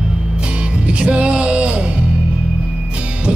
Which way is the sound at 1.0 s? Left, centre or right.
Right.